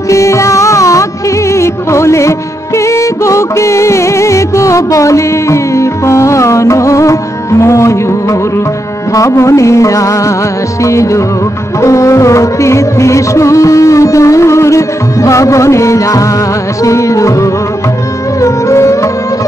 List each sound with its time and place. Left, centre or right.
0.1 s music: left